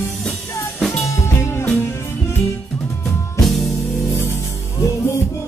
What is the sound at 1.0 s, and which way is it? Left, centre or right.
Music, left.